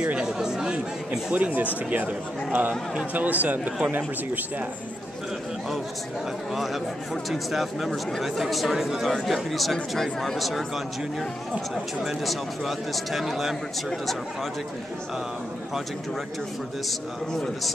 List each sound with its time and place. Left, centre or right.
0.0 s chatter: right
0.4 s chatter: centre
1.3 s speech: right
6.5 s speech: centre
9.0 s speech: centre
17.3 s a man's voice: centre